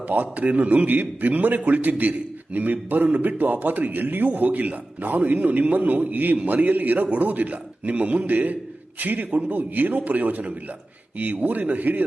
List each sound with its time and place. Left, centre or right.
0.1 s a man's voice: right